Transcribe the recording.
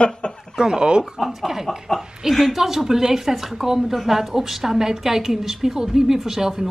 Kan ook. Want kijk, ik ben thans op een leeftijd gekomen dat na het opstaan bij het kijken in de spiegel het niet meer vanzelf in